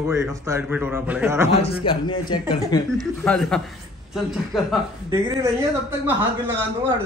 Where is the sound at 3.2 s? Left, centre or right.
Centre.